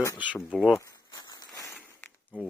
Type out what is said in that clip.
Щоб було.